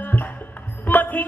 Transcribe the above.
มาทิ้ง